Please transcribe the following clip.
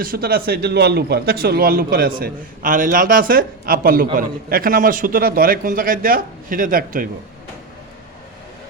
সুতোটা আছে এটা লোয়ার লুপার, দেখছো লোয়ার লুপারে আছে, আর এই লালটা আছে আপার লুপারে। এখন আমার সুতোটা ধরে কোন জায়গায় দেওয়া সেটা দেখতে হইব।